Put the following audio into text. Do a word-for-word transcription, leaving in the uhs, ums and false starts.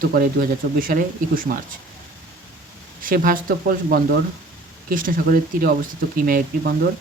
করে দু হাজার চব্বিশ সালে একুশ মার্চ। সেভাস্তোপল বন্দর কৃষ্ণসাগরের তীরে অবস্থিত ক্রিমিয়ার একটি বন্দর।